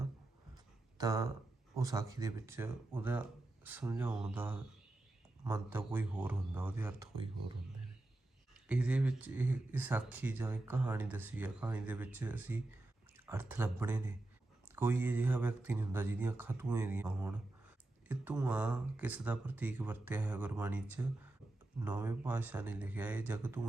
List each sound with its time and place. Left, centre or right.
0.5 s a sound: centre
1.7 s speech: centre
8.6 s speech: centre